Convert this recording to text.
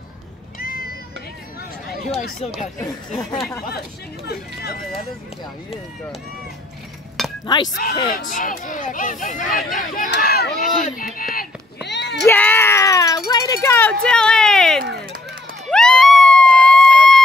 You I still got it. Okay, that doesn't count. You didn't throw it. Nice pitch. Yeah! Way to go, Dylan! Woo!